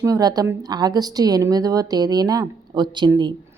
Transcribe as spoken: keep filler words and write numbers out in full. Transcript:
వ్రతం ఆగస్టు ఎనిమిదవ తేదీన వచ్చింది.